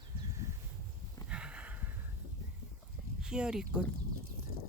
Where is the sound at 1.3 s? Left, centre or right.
Centre.